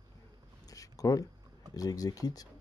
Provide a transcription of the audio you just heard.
Je colle, j'exécute.